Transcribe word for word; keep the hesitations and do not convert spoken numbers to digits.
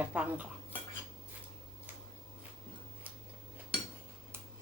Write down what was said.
ฟังค่ะ